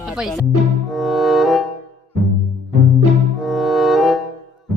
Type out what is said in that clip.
પૈસા.